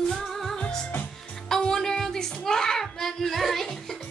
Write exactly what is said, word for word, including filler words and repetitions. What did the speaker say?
Lost. I wonder how they sleep at night.